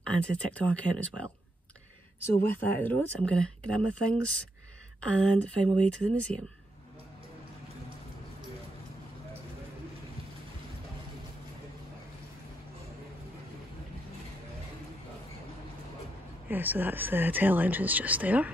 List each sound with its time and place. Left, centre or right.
0.0 s speech: centre
2.5 s speech: centre
6.3 s speech: right
16.4 s speech: centre